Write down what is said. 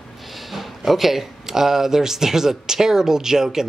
Okay, there's a terrible joke in